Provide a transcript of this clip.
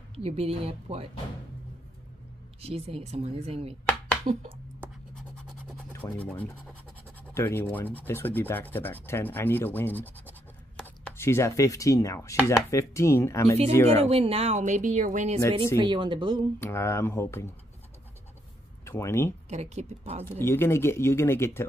You're beating up what? She's angry. Someone is angry. 21. 31. This would be back to back 10. I need a win. She's at 15 now. She's at 15. I'm at 0. If you don't get a win now, maybe your win is waiting for you on the blue. I'm hoping. 20. Gotta keep it positive. You're gonna get to.